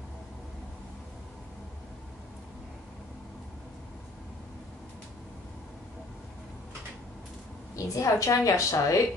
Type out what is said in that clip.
然之後將藥水。